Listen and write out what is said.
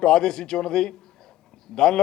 ఆదేశించి ఉన్నది. దానిలో.